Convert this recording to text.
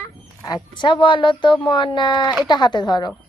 আচ্ছা বলো তো মনা, এটা হাতে ধরো।